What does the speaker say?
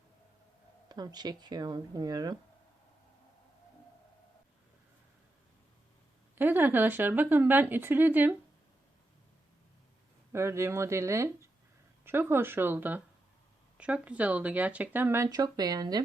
Tam çekiyor mu bilmiyorum. Evet arkadaşlar, bakın ben ütüledim ördüğüm modeli. Çok hoş oldu. Çok güzel oldu gerçekten. Ben çok beğendim.